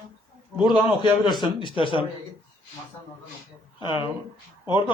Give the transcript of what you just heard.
Buradan okuyabilirsin istersen. Oraya git. Masanın oradan okuyabilirsin. Orada.